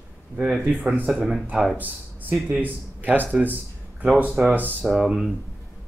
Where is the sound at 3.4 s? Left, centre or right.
Right.